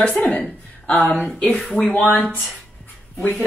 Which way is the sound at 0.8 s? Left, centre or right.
Left.